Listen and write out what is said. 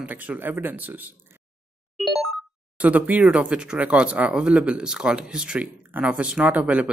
Contextual evidences. So the period of which records are available is called history, and of which not available